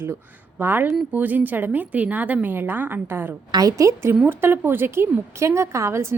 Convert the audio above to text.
వాళ్ళని పూజించడమే త్రినాథ మేళా అంటారు. అయితే త్రిమూర్తుల పూజకి ముఖ్యంగా కావలసిన